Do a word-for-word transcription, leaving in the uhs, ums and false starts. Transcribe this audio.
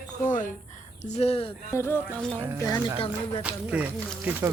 কই যে আমার দেহানি কামে বেটার। কি কি?